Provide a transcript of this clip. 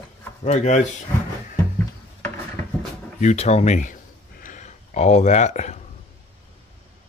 All right, guys. You tell me. All that.